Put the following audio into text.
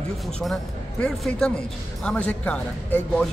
Viu? Funciona perfeitamente. Ah, mas é cara, é igual de